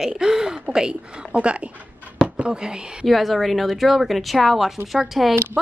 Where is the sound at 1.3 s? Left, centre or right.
Right.